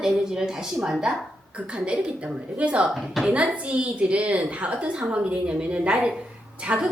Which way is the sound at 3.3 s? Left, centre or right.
Centre.